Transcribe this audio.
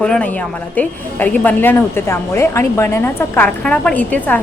नाही आम्हाला ते, कारण की बनल्या नव्हतं त्यामुळे. आणि बनण्याचा कारखाना पण इथेच आहे.